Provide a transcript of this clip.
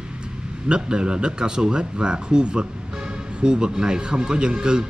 Đất đều là đất cao su hết và khu vực này không có dân cư.